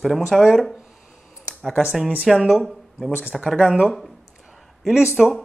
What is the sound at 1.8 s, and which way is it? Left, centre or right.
Speech, centre.